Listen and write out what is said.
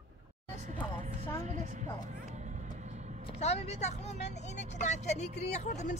شامل تواس شامل بیا تخمو من اینه که در کنی کری یه خورده من.